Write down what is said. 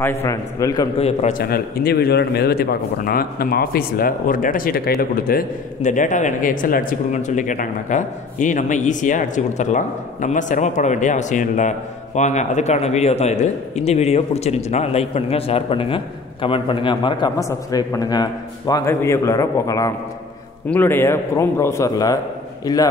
Hi friends, welcome to Epra channel. இந்த வீடியோவில் நம்ம எதை பற்றி பார்க்க போகிறோம்னா, நம்ம ஆஃபீஸில் ஒரு டேட்டா ஷீட்டை கையில் கொடுத்து இந்த டேட்டாவை எனக்கு எக்ஸல் அடிச்சு கொடுங்கன்னு சொல்லி கேட்டாங்கனாக்கா இனி நம்ம ஈஸியாக அடித்து கொடுத்துடலாம். நம்ம சிரமப்பட வேண்டிய அவசியம் இல்லை. வாங்க, அதுக்கான வீடியோ தான் இது. இந்த வீடியோ பிடிச்சிருந்துச்சுன்னா லைக் பண்ணுங்கள், ஷேர் பண்ணுங்கள், கமெண்ட் பண்ணுங்கள், மறக்காமல் சப்ஸ்கிரைப் பண்ணுங்கள். வாங்க வீடியோக்குள்ளார போகலாம். உங்களுடைய குரோம் ப்ரௌசரில் இல்லை.